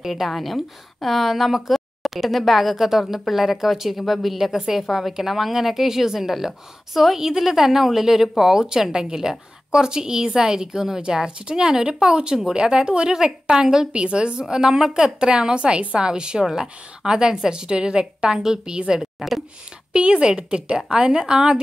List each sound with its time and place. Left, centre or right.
0.0 s a woman's voice: centre
19.9 s a woman's voice: centre